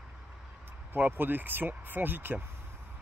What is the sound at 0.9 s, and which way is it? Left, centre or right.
Speech, right.